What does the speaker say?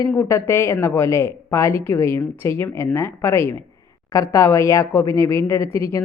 കൂട്ടത്തെ എന്ന പോലെ പാലിക്കുകയും ചെയ്യും എന്ന് പറയുവിൻ. കർത്താവ് യാക്കോബിനെ വീണ്ടെടുത്തിരിക്കുന്നു.